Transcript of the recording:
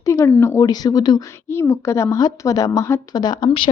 ಶಕ್ತಿಗಳನ್ನು ಓಡಿಸುವುದು ಈ ಮುಖದ ಮಹತ್ವದ ಮಹತ್ವದ ಅಂಶ.